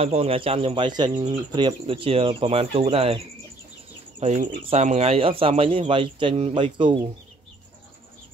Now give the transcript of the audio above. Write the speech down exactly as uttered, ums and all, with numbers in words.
បងប្អូនថ្ងៃច័ន្ទខ្ញុំវាយចេញព្រៀបដូចជាប្រហែលគូដែរហើយសាមួយថ្ងៃអឺសាមិញនេះវាយចេញបីគូ។